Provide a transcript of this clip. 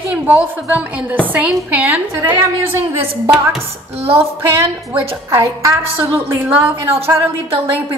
Both of them in the same pan. Today I'm using this Boxx loaf pan, which I absolutely love, and I'll try to leave the link